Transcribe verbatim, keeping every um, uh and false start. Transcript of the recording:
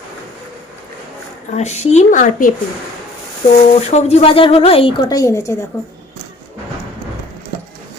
আর শিম আর পেঁপে। তো সবজি বাজার হলো, এই কটাই এনেছে দেখো।